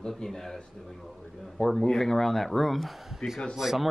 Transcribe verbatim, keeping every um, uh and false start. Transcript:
Looking at us doing what we're doing. Or moving around that room. Because like Somewhere.